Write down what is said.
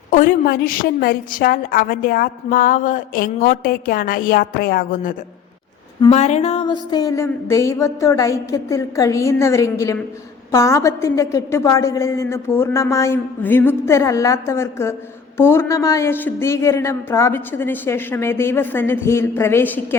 ഒരു മനുഷ്യൻ മരിച്ചാൽ അവന്റെ ആത്മാവ് എങ്ങോട്ടേക്കാണ് യാത്രയാകുന്നത്? മരണാവസ്ഥയിലും ദൈവത്തോട് ഐക്യത്തിൽ കഴിയുന്നവരെങ്കിലും പാപത്തിന്റെ കെട്ടുപാടുകളിൽ നിന്ന് പൂർണ്ണമായും വിമുക്തരല്ലാത്തവർക്ക് പൂർണ്ണമായ ശുദ്ധീകരണം പ്രാപിച്ചതിനു ശേഷമേ ദൈവസന്നിധിയിൽ പ്രവേശിക്കാൻ.